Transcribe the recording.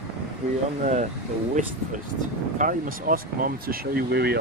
We're on the west coast. Kai, you must ask Mom to show you where we